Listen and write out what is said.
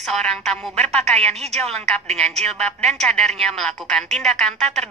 Seorang tamu berpakaian hijau lengkap dengan jilbab dan cadarnya melakukan tindakan tak terduga.